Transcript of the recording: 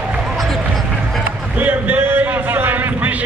We are very excited to be here.